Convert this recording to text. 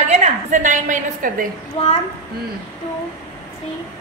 गया ना, इसे 9 माइनस कर दे। 1 2 3।